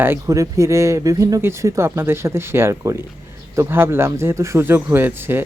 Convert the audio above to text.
ঘুরে ফিরে বিভিন্ন কিছুই তো আপনাদের সাথে শেয়ার করি। তো ভাবলাম যেহেতু সুযোগ হয়েছে,